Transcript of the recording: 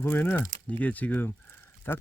보면은 이게 지금 딱.